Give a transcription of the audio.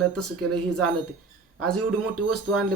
तसं केलं, हे झालं ते. आज एवढी मोठी वस्तू आणली.